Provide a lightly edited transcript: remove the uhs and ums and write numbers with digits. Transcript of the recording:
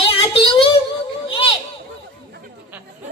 आत येऊ? ये.